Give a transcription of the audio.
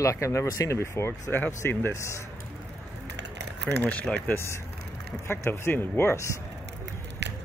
Like I've never seen it before, because I have seen this pretty much like this. In fact, I've seen it worse.